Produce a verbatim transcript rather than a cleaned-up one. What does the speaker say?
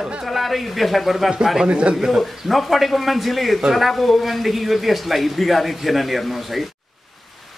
चलाएर यो देशलाई बर्बाद पारेको हो। यो नपढेको मान्छेले चलाएको हो भनेदेखि यो देशलाई बिगार्ने थिएन नि, हेर्नुहोस् है।